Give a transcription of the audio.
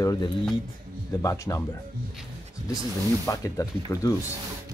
The lid, the batch number. So this is the new bucket that we produce.